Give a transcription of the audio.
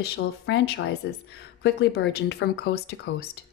Franchises quickly burgeoned from coast to coast.